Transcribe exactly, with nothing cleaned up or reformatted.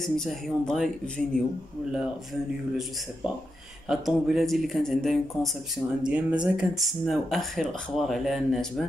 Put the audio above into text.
سميتها هيونداي فينيو ولا فينيو ولا je sais pas. هاد الطوموبيله هادي اللي كانت عندها une conception indienne، مازال كنتسناو آخر اخبار عليها انها تبان.